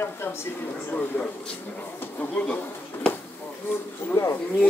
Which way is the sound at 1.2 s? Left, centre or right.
Left.